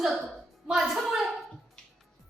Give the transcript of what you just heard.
जातो माझ्यामुळे.